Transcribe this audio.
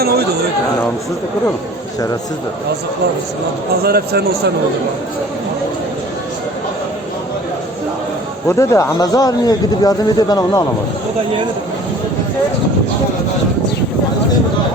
Oydu oydu. Namussuzdur oğlum. Şerefsizdir. Yazıklar olsun lan. Pazar hep sen olsan olur. O dedi Amazon niye gidip yardım ediyor, ben onu anlamadım. O da yeni.